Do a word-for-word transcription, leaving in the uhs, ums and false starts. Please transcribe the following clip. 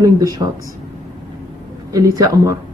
the shots، اللي تأمر.